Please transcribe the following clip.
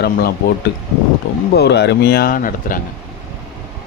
மரம்லாம் போட்டு ரொம்ப ஒரு அருமையாக நடத்துகிறாங்க.